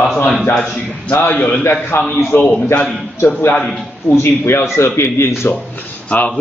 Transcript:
它送到你家去。然后有人在抗议说，我们家里这家里附近不要设变电所，啊。